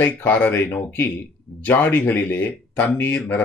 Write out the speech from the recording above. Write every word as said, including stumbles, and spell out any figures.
வேலைக்காரரை நோக்கி, ஜாடிகளிலே தண்ணீர் நிரப்புங்கள்.